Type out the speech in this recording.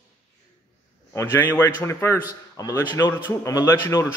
On January 21st, I'm gonna let you know the truth. I'm gonna let you know the